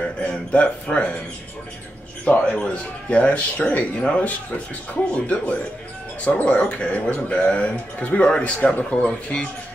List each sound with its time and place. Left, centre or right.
0.2 s speech: centre
2.2 s a man's voice: left